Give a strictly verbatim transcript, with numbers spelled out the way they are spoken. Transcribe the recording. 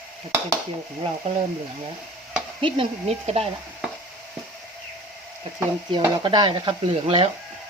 กระเทียมเจียวของเราก็เริ่มเหลืองแล้ว นิดนึงอีกนิดก็ได้ละ กระเทียมเจียวเราก็ได้นะครับ เหลืองแล้ว